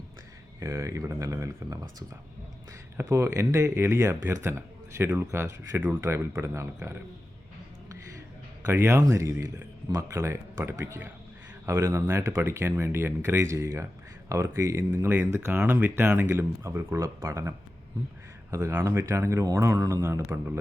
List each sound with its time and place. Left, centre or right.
0.6 s speech: right
3.0 s speech: right
8.6 s speech: right
18.7 s speech: right